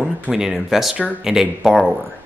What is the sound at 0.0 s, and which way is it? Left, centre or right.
Speech, centre.